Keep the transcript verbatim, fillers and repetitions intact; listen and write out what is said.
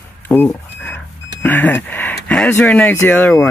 Ooh. That's right next to the other one.